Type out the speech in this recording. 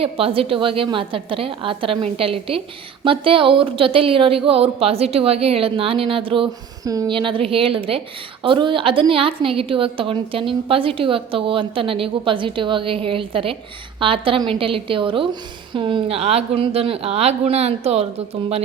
ಪಾಸಿಟಿವಾಗೇ ಮಾತಾಡ್ತಾರೆ, ಆ ಥರ ಮೆಂಟ್ಯಾಲಿಟಿ. ಮತ್ತು ಅವ್ರ ಜೊತೇಲಿರೋರಿಗೂ ಅವ್ರು ಪಾಸಿಟಿವಾಗೇ ಹೇಳೋದು. ನಾನೇನಾದರೂ ಏನಾದರೂ ಹೇಳಿದ್ರೆ ಅವರು ಅದನ್ನು ಯಾಕೆ ನೆಗೆಟಿವಾಗಿ ತೊಗೊಳ್ತೀಯ, ನೀನು ಪಾಸಿಟಿವಾಗಿ ತಗೋ ಅಂತ ನನಗೂ ಪಾಸಿಟಿವಾಗೇ ಹೇಳ್ತಾರೆ. ಆ ಥರ ಮೆಂಟ್ಯಾಲಿಟಿ ಅವರು. ಆ ಗುಣ ಅಂತೂ ಅವ್ರದ್ದು ತುಂಬಾ.